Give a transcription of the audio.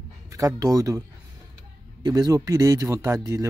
Fica doido. Eu mesmo eu pirei de vontade de